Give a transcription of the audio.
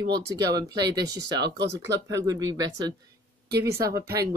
You want to go and play this yourself, go to Club Penguin Rewritten, give yourself a penguin.